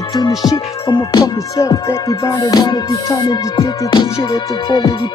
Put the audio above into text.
Doing the shit for my fucking self. Everybody wanna be trying to get this shit at the quality.